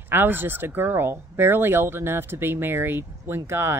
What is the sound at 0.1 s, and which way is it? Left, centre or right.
Speech, right.